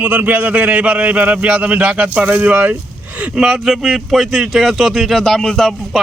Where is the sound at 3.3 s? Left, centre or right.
Centre.